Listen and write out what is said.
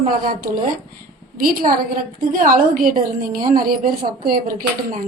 மிளகாத்தூள் வீட்டில் அரைக்கிறதுக்கு அளவு கேட்டு இருந்தீங்க, நிறைய பேர் சப்ஸ்கிரைபர் கேட்டிருந்தாங்க.